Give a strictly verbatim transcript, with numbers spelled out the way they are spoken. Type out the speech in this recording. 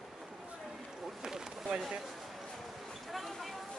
와주세요.